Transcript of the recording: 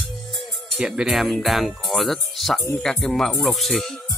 Hiện bên em đang có rất sẵn các cái mẫu lộc xì.